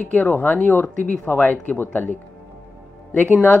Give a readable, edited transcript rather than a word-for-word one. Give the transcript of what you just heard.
के रूहानी और तिबी फ़वाइद के मुतल्लिक। लेकिन।